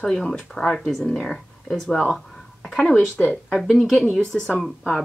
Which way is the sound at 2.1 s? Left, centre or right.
Centre.